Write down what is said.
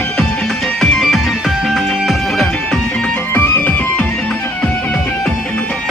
കുറച്ചുകൂടെ.